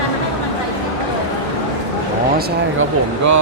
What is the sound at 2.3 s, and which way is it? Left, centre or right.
Speech, centre.